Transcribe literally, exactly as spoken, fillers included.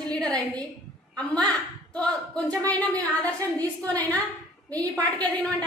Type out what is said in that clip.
Leader అయింది. అమ్మతో కొంచెమైనా మేము ఆదర్శం తీసుకొనైనా మీ ఈ పాటికి ఎదిగినామంటే.